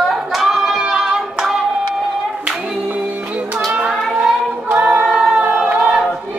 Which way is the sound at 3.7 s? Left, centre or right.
Centre.